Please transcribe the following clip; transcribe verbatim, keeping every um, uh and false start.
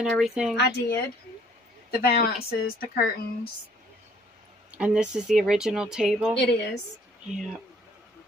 And everything? I did. The valances, the curtains. And this is the original table? It is. Yeah.